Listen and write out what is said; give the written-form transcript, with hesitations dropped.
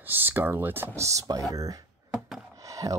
Scarlet Spider. Hell.